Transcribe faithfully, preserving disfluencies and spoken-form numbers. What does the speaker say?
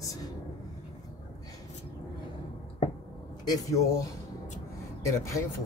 If you're in a painful